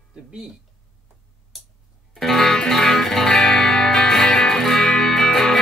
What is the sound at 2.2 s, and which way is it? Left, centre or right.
Music, centre.